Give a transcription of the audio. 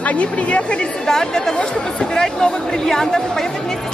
Они приехали сюда для того, чтобы собирать новых бриллиантов и поехать вместе.